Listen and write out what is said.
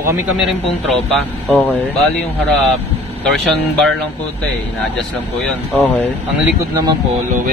Kami-kami rin pong tropa. Okay. Bali yung harap, torsion bar lang po ito eh. Ina-adjust lang po yun. Okay. Ang likod naman po, lower.